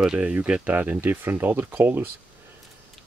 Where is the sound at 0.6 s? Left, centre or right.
Right.